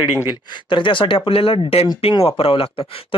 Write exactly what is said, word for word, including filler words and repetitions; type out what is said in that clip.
Reading देईल. तर त्यासाठी आपल्याला डॅम्पिंग वापरावं लागतं. तर.